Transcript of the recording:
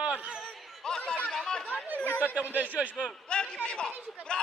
Uită-te unde joci, bă!